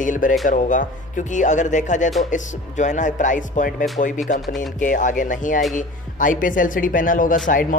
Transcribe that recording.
Deal breaker होगा, क्योंकि अगर देखा जाए तो इस जो है ना प्राइस पॉइंट में कोई भी कंपनी इनके आगे नहीं आएगी। IPS LCD panel होगा, साइड।